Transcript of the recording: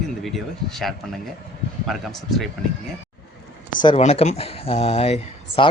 இந்த வீடியோவை ஷேர் பண்ணுங்கள். மறக்காமல் சப்ஸ்கிரைப் பண்ணிக்கோங்க. சார் வணக்கம். சார்.